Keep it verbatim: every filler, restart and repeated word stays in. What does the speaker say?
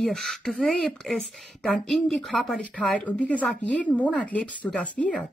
Strebt es dann in die Körperlichkeit und wie gesagt, jeden Monat lebst du das wieder.